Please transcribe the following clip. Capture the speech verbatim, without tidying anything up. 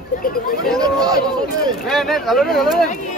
Nih, nih, lalu nih, lalu nih.